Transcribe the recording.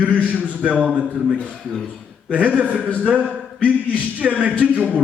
Yürüyüşümüzü devam ettirmek istiyoruz. Ve hedefimiz de bir işçi emekçi cumhuriyeti.